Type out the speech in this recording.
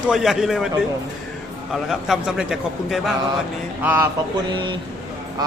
ตัวใหญ่เลยวันนี้ ครับผม เอาละครับทำสำเร็จจะขอบคุณใครบ้างครับวันนี้ ขอบคุณ